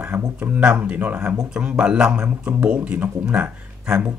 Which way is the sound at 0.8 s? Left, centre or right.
Right.